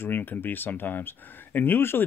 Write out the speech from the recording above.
Dream can be sometimes. And usually